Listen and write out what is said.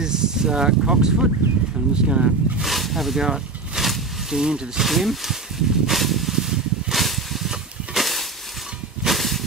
This is cocksfoot. I'm just going to have a go at getting into the stem.